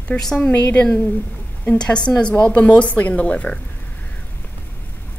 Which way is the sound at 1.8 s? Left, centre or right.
Centre.